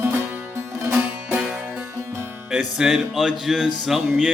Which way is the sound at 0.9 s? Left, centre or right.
Centre.